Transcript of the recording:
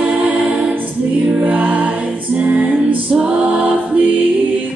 Gently rise and softly.